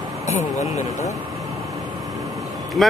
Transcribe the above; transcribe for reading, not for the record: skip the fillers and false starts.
One minute. Ma'am.